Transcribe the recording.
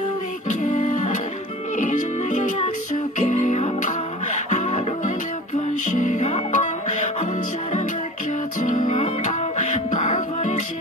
있게 이제 내게 약속해요. 하루에 몇 번씩 혼자라 느껴도 널 버리지.